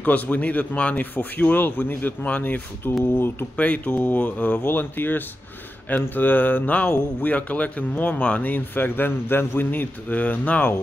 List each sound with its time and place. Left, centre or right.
0.0 s speech: left